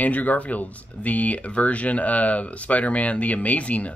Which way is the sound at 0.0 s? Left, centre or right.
Left.